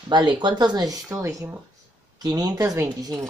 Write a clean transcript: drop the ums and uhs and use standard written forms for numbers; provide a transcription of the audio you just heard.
Vale, ¿cuántos necesito? Dijimos 525.